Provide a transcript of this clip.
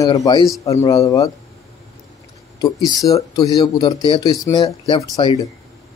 नगर 22 और मुरादाबाद। तो इसे जब उतरते हैं तो इसमें लेफ़्ट साइड।